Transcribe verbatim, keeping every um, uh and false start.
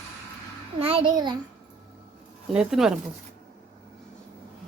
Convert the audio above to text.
நான் எடுக்கிறேன். நான் எடுத்துன்னு வரேன் போ.